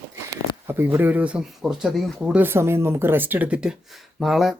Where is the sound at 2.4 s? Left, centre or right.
Right; by 3.8 s centre.